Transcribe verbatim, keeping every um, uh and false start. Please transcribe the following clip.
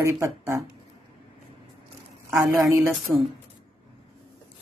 कढीपत्ता, आलं आणि लसूण.